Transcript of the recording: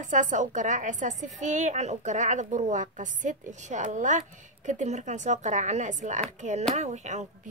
Saasaa u garaacaysaa, si fiican u garaacda, bur waa qasid insha Allah. Kadib markaan soo qaraacana isla arkeenaa wixii aan.